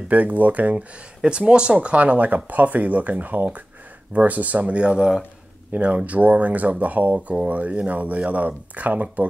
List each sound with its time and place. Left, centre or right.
0.1 s speech: right
1.2 s speech: right
5.7 s speech: right